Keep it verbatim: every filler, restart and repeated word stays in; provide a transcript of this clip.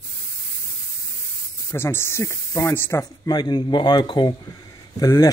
Because I'm sick of buying stuff made in what I call the less.